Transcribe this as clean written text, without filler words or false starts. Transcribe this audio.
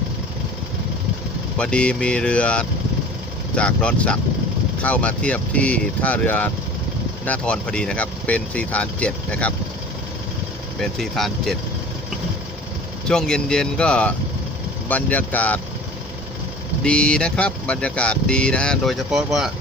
พอดีมีเรือ จากดอนสัก เข้ามาเทียบที่ท่าเรือ หน้าทอนพอดีนะครับ เป็นซีทาน7นะครับ เป็นซีทาน7ช่วงเย็นๆก็ บรรยากาศ ดีนะครับ บรรยากาศดีนะฮะโดยเฉพาะว่า